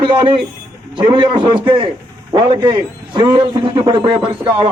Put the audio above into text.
కానీ జమిలీ ఎలక్షన్ వస్తే వాళ్ళకి సింగిల్ డిజిట్ పడిపోయే పరిస్థితి.